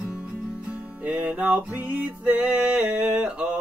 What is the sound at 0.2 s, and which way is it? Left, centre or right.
Music, right.